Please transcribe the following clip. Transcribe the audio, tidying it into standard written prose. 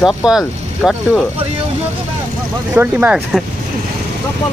चप्पल कट्टु 20 मार्क्स।